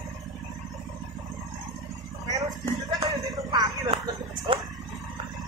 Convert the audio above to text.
Terus kita kayak ditumpangi lho.